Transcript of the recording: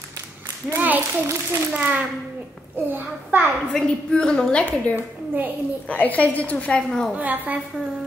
Nee, ik geef dit een 5. Ik vind die pure nog lekkerder. Nee, niet. Nou, ik geef dit een 5,5. Ja, 5.